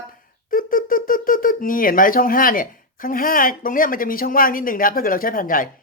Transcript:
ตึ๊ดตึ๊ดตึ๊ดตึ๊ดตึ๊ดตึ๊ดนี่เห็นไหมช่อง 5 เนี่ยข้าง 5 ตรงเนี้ยมันจะมีช่องว่างนิดนึงนะครับถ้าเกิดเราใช้แผ่นใหญ่